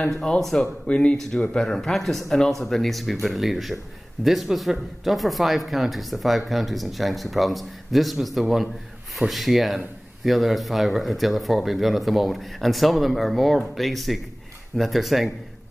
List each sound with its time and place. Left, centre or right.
0.0 s speech: centre
0.8 s speech: centre